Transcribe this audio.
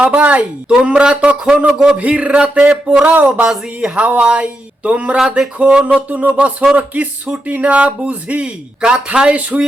সবাই। তোমরা তখন গভীর রাতে পোড়াও বাজি হাওয়াই। তোমরা দেখো নতুন বছর কিচ্ছুটি না বুঝি, কাথায় শুয়ে।